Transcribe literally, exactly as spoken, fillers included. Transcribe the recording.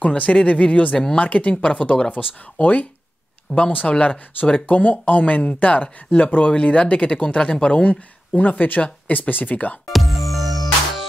Con la serie de vídeos de marketing para fotógrafos. Hoy vamos a hablar sobre cómo aumentar la probabilidad de que te contraten para un, una fecha específica.